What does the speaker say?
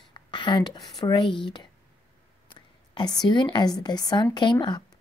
and afraid. As soon as the sun came up,